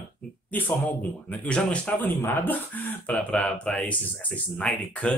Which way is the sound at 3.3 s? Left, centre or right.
Left.